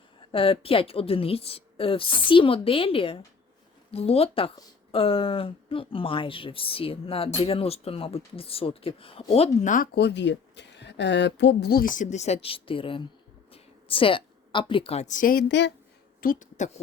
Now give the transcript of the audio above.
5 одиниць. Всі моделі в лотах, ну, майже всі, на 90, мабуть, відсотків, однакові. По Blue 84. Це аплікація йде. Тут також.